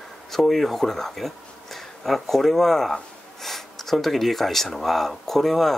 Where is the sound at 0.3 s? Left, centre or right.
Centre.